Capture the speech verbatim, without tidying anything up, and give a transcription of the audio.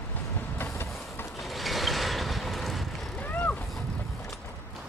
No!